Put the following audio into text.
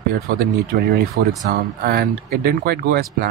Prepared for the NEET 2024 exam and it didn't quite go as planned.